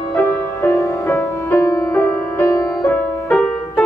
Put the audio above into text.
(no speech)